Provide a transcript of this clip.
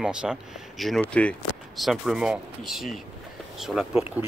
Sain. J'ai noté simplement ici sur la porte coulissante.